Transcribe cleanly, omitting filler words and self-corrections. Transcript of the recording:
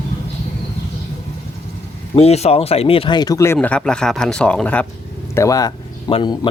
มีซองใส่มีดให้ทุกเล่มนะครับ ราคา1,200นะครับ แต่ว่ามัน